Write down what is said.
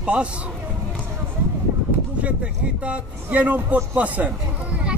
Pas. Můžete chytat jenom pod pasem.